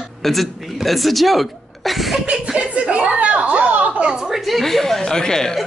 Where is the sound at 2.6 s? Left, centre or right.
Right.